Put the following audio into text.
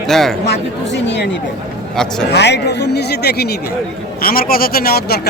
মাপি কুচি নিয়ে নিবে। আচ্ছা। হাইট ওজন নিজে দেখে নিবে, আমার কথা তো নেওয়ার দরকার।